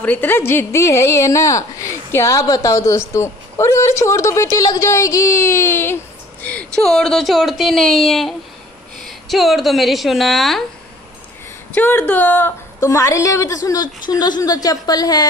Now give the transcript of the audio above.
और इतना जिद्दी है ये ना, क्या बताओ दोस्तों। और छोड़ दो बेटी, लग जाएगी, छोड़ दो, छोड़ती नहीं है, छोड़ दो मेरी सोना, छोड़ दो। तुम्हारे लिए भी तो सुंदर सुंदर सुंदर चप्पल है।